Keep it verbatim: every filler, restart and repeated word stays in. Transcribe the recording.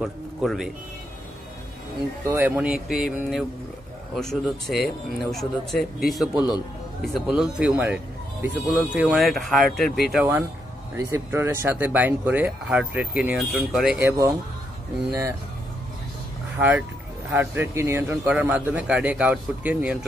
করবে। তো এমনই একটি ওষুধ হচ্ছে ওষুধ হচ্ছে bisoprolol bisoprolol fumarate. Bisoprolol fumarate হার্টের বেটা ওয়ান রিসেপ্টরের সাথে বাইন্ড করে হার্ট রেটকে নিয়ন্ত্রণ করে এবং হার্ট হার্ট রেটকে নিয়ন্ত্রণ করার মাধ্যমে কার্ডিয়াক আউটপুটকে নিয়ন্ত্রণ।